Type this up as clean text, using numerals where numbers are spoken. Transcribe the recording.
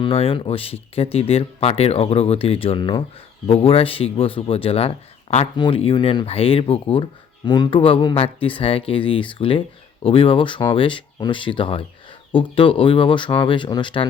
উন্নয়ন ও শিক্ষার্থীদের পাঠের অগ্রগতির জন্য বগুড়া শিবগঞ্জ উপজেলার আটমূল ইউনিয়ন ভাইয়ের পুকুর মন্টুবাবু মাতৃছায়া কেজি স্কুলে অভিভাবক সমাবেশ অনুষ্ঠিত হয়। উক্ত অভিভাবক সমাবেশ অনুষ্ঠান।